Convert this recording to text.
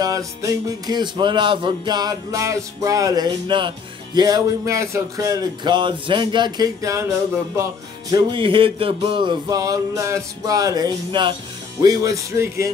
Think we kissed, but I forgot last Friday night. Yeah, we maxed our credit cards and got kicked out of the bar. So we hit the boulevard last Friday night. We were streaking.